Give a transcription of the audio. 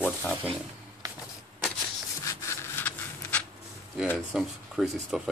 What's happening? Yeah, some crazy stuff.